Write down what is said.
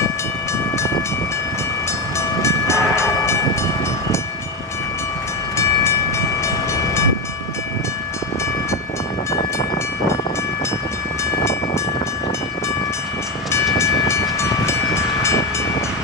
(no speech)